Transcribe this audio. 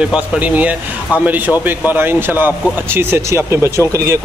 मेरे पास पड़ी हुई है। आप मेरी शॉप एक बार आए, इंशाल्लाह आपको अच्छी से अच्छी अपने बच्चों के लिए।